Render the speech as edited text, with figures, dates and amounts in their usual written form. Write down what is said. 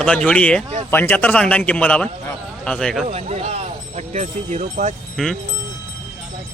आता जोडी आहे, 75 सांगता आणि किंमत आपण असं आहे का? 8805.